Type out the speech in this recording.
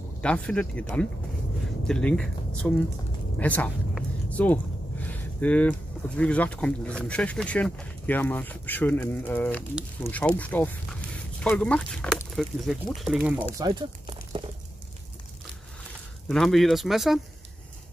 Da findet ihr dann den Link zum Messer. So, also wie gesagt, kommt in diesem Schächtelchen. Hier haben wir schön in so einen Schaumstoff. Toll gemacht, gefällt mir sehr gut. Legen wir mal auf Seite. Dann haben wir hier das Messer.